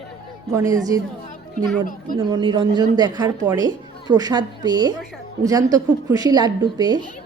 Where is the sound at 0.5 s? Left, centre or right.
Centre.